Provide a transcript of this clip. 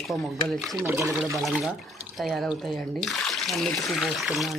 ఎక్కువ మొగ్గలు వచ్చి మొగ్గలు కూడా బలంగా తయారవుతాయండి. అన్నిటికీ పోస్తున్నాను.